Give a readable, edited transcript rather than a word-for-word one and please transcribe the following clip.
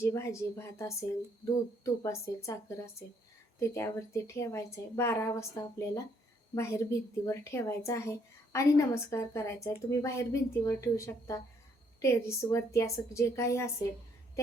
जी भाजी भात असेल, दूध तूप असेल, साखर असेल ते त्यावरती ठेवायचं आहे. 12 वाजता आपल्याला बाहेर भिंतीवर ठेवायचं आहे आणि नमस्कार करायचा आहे. तुम्ही बाहेर भिंतीवर ठेवू शकता, टेरिसवरती असं जे काही असेल.